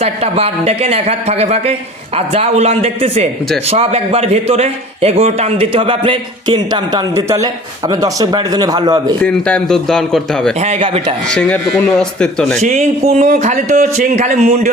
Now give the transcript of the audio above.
চারটা বাট দেখেন এক হাত ফাঁকে ফাঁকে, আর যা উলান দেখতেছেন সব একবার ভেতরে। এগুলো টান দিতে হবে আপনি, 3 টান টান দিতে হলে আপনার দর্শক ভাইয়ের জন্য ভালো হবে। 3 টাইম দুধ দহন করতে হবে। হ্যাঁ, গাবিটা সিংহের কোনো অস্তিত্ব নেই। শিং কোনো খালি তো শিং খালি মুন্ডি।